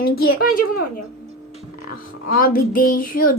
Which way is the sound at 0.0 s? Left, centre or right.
Left.